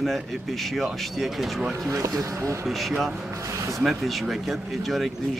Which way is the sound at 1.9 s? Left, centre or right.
Right.